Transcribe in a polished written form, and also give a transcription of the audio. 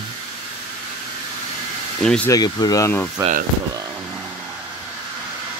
Let me see if I can put it on real fast. Hold on.